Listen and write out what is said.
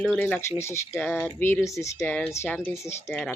Lakshmi sister, Veeru sister, Shanti sister.